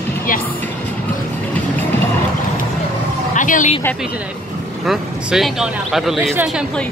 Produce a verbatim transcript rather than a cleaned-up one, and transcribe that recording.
Yes. I can leave happy today. Hmm? See? I can go now. I believe. Mission complete.